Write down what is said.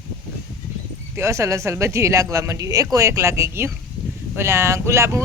તે અસલ અસલ બધી લાગવા માંડ્યું, એકો એક લાગી ગયું. ઓલા ગુલાબ.